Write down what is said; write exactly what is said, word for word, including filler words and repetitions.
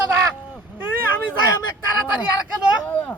দাদা, আমি যাই, আমি তাড়াতাড়ি আর কেন?